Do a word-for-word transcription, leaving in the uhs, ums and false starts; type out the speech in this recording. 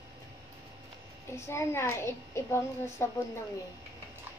Eh sana, ibang sabon lang eh.